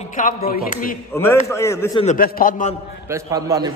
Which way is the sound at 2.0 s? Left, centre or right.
Left.